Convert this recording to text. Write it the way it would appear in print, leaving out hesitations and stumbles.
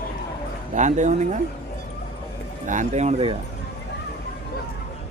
దాంతో ఏముంది ఇంకా, దాంతో ఏముండదు ఇక.